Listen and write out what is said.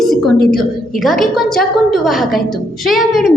ಕೊಂಡಿದ್ಲು. ಹೀಗಾಗಿ ಕೊಂಚ ಕುಂಟುವ ಹಾಗಾಯಿತು. ಶ್ರೇಯಾ ಮೇಡಮ್.